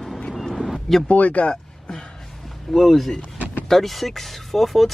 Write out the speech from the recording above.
Your boy got, what was it? 36 442.